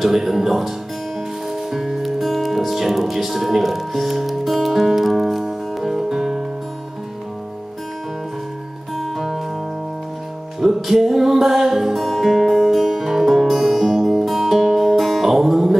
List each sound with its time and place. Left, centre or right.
0.0 s speech: centre
4.6 s music: centre
8.9 s music: centre
10.6 s music: centre